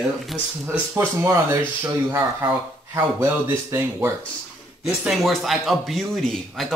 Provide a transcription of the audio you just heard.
Let's pour some more on there to show you how well this thing works. This thing works like a beauty, like a